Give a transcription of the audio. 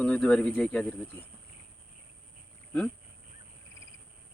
ഒന്നും ഇതുവരെ വിജയിക്കാതിരുന്നിട്ടില്ല.